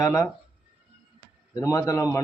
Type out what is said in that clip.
ధర్మాచలం.